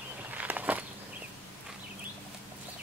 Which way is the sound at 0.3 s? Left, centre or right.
Right.